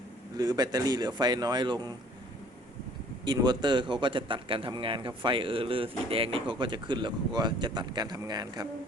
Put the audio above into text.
หรือแบตเตอรี่เหลือไฟน้อยลง อินเวอร์เตอร์เขาก็จะตัดการทำงานครับ ไฟ error สีแดงนี้เขาก็จะขึ้นแล้วเขาก็จะตัดการทำงานครับ